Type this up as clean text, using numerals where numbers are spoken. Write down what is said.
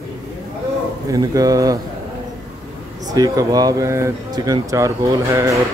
इनका सीख कबाब है, चिकन चारकोल है और।